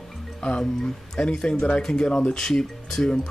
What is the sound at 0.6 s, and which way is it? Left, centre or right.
Speech, centre.